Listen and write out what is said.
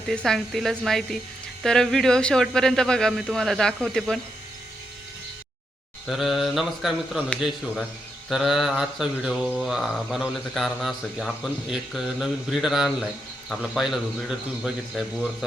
ते सांगतीलच माहिती. तर व्हिडिओ शेवटपर्यंत बघा, मी तुम्हाला दाखवते पण. तर नमस्कार मित्रांनो, जय शिवराय. तर आजचा व्हिडिओ बनवण्याचं कारण असं की आपण एक नवीन ब्रीडर आणला आहे. आपला पहिला जो ब्रीडर तुम्ही बघितला आहे बोरचा.